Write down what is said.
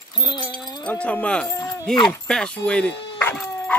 I'm talking about he infatuated.